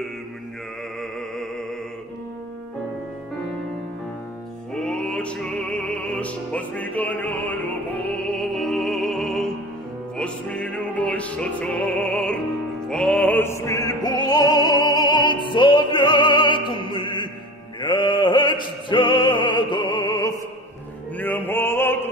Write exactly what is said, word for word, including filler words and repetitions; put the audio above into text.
Мне. Хочешь, возьми коня любого, возьми любой шатер, возьми булат заветный, меч дедов, немало.